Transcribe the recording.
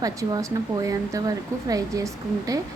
పచ్చివాసన పోయేంత వరకు ఫ్రై చేసుకుంటే.